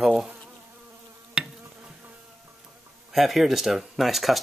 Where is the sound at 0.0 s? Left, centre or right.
Centre.